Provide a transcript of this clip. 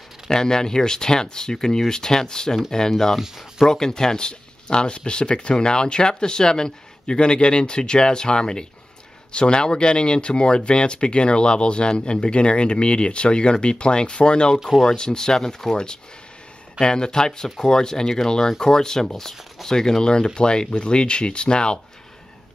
And then here's tenths. You can use tenths and broken tenths on a specific tune. Now in chapter 7, you're going to get into jazz harmony. So now we're getting into more advanced beginner levels and beginner intermediate. So you're going to be playing four-note chords and seventh chords and the types of chords, and you're going to learn chord symbols. So you're going to learn to play with lead sheets. Now,